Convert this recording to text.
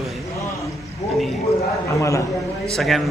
आहे आणि आम्हाला सगळ्यांना.